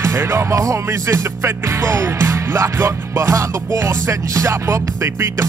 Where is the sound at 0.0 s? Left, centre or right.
Right.